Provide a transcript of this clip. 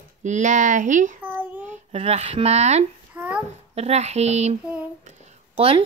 الله الرحمن الرحيم. قل.